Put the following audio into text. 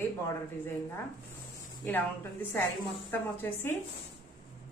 Border design లా ఇలా ఉంటుంది శారీ మొత్తం వచ్చేసి.